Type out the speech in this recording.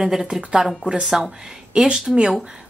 Aprender a tricotar um coração. Este meu.